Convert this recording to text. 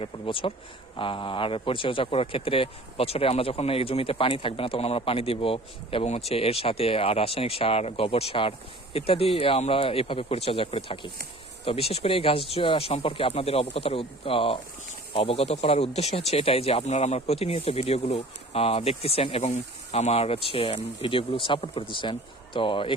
পর বছর। আর পরিচর্যা করার ক্ষেত্রে বছরে আমরা যখন এই জমিতে পানি থাকবে না তখন আমরা পানি দিব এবং হচ্ছে এর সাথে আর রাসায়নিক সার, গোবর সার ইত্যাদি আমরা এভাবে পরিচর্যা করে থাকি। তো বিশেষ করে এই ঘাস সম্পর্কে আপনাদের অবগত করার উদ্দেশ্য হচ্ছে এটাই যে আপনারা আমার প্রতিনিয়ত ভিডিওগুলো দেখতেছেন এবং আমার হচ্ছে ভিডিওগুলো সাপোর্ট করতেছেন। তো।